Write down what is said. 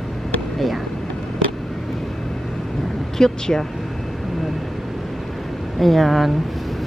Ayan. Ayan. Cute siya. Ayan.